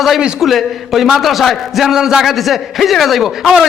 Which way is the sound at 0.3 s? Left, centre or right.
Centre.